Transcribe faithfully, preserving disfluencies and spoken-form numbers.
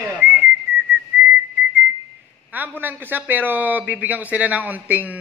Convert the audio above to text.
Ambunan ko siya pero bibigyan ko sila ng unting.